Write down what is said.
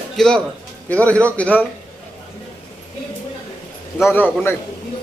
किधर किधर हीरो किधर? जाओ जाओ, गुड नाइट।